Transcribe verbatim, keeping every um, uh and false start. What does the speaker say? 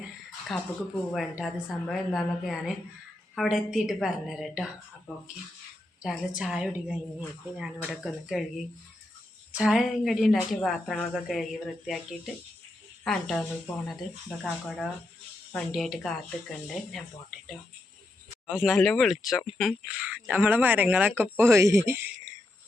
കാപ്പൊക്കെ പോവാണ് കേട്ടോ. അത് സംഭവം എന്താണെന്നൊക്കെ ഞാൻ അവിടെ എത്തിയിട്ട് പറഞ്ഞുതരാം കേട്ടോ. അപ്പോൾ ഓക്കെ, രാവിലെ ചായ കുടി കഴിഞ്ഞിട്ട് ഞാനിവിടെയൊക്കെ ഒന്ന് കഴുകി, ചായയും കടി ഉണ്ടാക്കിയ പാത്രങ്ങളൊക്കെ കഴുകി വൃത്തിയാക്കിയിട്ട് ആണ് കേട്ടോ നമ്മൾ പോണത്. ഇപ്പോൾ കാക്കോടെ വണ്ടിയായിട്ട് കാത്തിക്കുണ്ട്. ഞാൻ പോട്ടെ കേട്ടോ. നല്ല വെളിച്ചം, നമ്മളെ മരങ്ങളൊക്കെ പോയി.